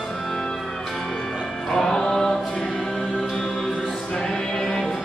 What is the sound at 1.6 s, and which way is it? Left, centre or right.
Music, centre.